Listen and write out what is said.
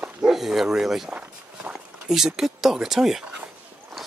Here, really. He's a good dog, I tell you.